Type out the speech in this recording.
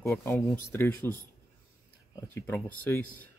Vou colocar alguns trechos aqui para vocês.